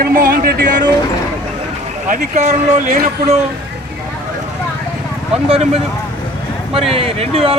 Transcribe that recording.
జగన్మోహన్ రెడ్డి గారు అధికారంలో లేనప్పుడు 19 మరి 2000.